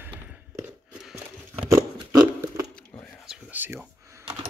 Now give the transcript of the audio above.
Oh yeah, that's for the seal.